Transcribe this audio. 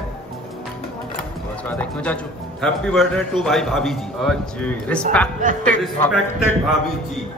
बहुत स्वाद है। क्यों चाचू? Happy birthday to भाई भाभी जी। जी, रिस्पेक्टेड भाभी जी।